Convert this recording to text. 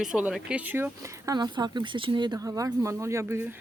Olarak geçiyor. Hemen farklı bir seçeneği daha var. Manolya.